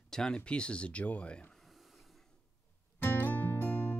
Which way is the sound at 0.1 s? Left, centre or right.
Centre.